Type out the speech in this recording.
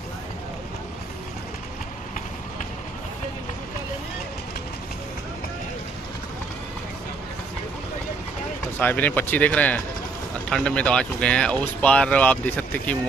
तो साइबेरियन पक्षी देख रहे हैं, ठंड में तो आ चुके हैं। और उस पार आप देख सकते हैं कि।